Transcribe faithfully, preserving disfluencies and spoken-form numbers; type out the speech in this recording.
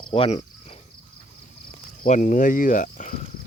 ควัน ควันเนื้อเยื่อ